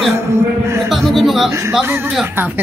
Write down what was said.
Kita mo gud mga bago ko niya.